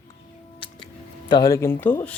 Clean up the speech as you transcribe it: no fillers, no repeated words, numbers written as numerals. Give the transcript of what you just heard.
তাহলে কিন্তু।